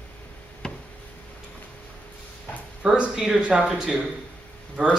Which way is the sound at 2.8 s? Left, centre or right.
Centre.